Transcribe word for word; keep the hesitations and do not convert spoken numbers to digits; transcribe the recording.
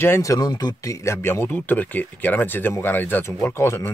Non tutti le abbiamo tutte, perché chiaramente se siamo canalizzati su un qualcosa non